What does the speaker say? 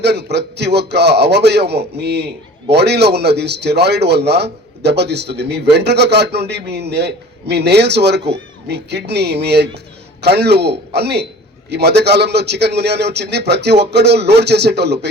ప్రతి ఒక్క అవయవం మీ బాడీలో ఉన్నది స్టెరాయిడ్ వలన దెబ్బతీస్తుంది. మీ వెంట్రుక కాటు నుండి మీ నెయిల్స్ వరకు, మీ కిడ్నీ, మీ కండ్లు అన్నీ. ఈ మధ్యకాలంలో చికెన్ గునియా వచ్చింది. ప్రతి ఒక్కడు లోడ్ చేసేటోళ్ళు.